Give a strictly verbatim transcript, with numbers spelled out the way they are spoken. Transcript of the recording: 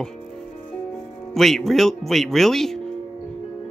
Wait, real? Wait, really?